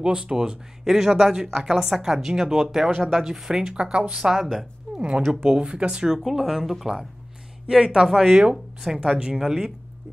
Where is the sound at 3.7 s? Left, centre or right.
Right.